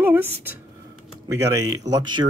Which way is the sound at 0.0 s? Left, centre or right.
Centre.